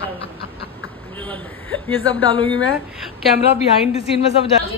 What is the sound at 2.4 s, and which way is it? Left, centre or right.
Speech, left.